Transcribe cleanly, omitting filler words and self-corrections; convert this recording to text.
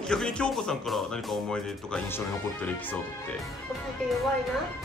逆に京子さんから何か思い出とか印象に残ってるエピソードって？お酒弱いな。